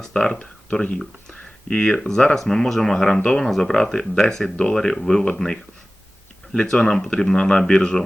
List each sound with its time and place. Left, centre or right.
0.0 s speech: centre
6.5 s speech: centre